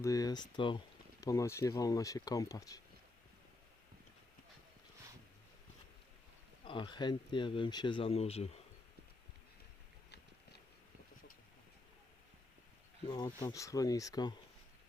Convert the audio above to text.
Jest, to ponoć nie wolno się kąpać. A chętnie bym się zanurzył. No, tam schronisko.